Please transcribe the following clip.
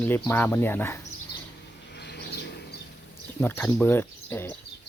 เล็บมามันเนี่ยนะ น็อตขันเบอร์